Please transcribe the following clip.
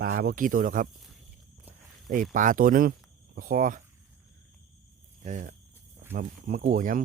ปลาบ่กี่ตัวหรอกครับ เอ้ยปลาตัวหนึงปลาคอ เออ มากู้ย้ำ